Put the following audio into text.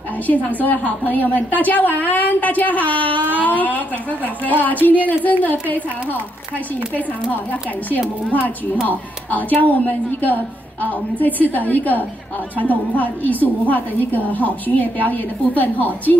现场所有好朋友们，大家晚安，大家好。好，掌声掌声。哇，今天呢真的非常开心，也非常要感谢我们文化局将我们一个我们这次的一个传统文化、艺术文化的一个巡演表演的部分今。